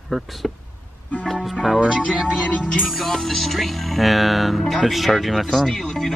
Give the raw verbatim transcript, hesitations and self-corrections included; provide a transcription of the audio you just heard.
Works. There's power. You can't be any geek off the street. And it's charging my phone.